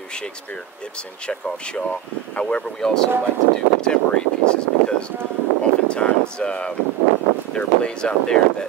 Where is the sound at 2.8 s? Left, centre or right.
Centre.